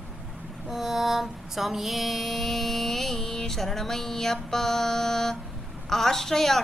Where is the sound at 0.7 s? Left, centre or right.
Centre.